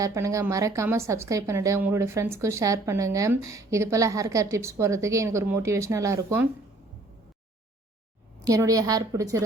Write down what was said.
பண்ணுங்கள். மறக்காமல் சப்ஸ்கிரைப் பண்ணிவிடு. உங்களுடைய ஃப்ரெண்ட்ஸ்க்கும் ஷேர் பண்ணுங்கள். இது போல் hair care tips போடுறதுக்கு எனக்கு ஒரு மோட்டிவேஷ்னலாக இருக்கும். என்னுடைய ஹேர் பிடிச்சிருந்தா.